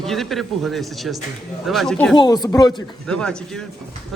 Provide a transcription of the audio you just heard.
Ти перепуганий, якщо чесно. Давай, тільки. По голосу, братик. Давай, тільки.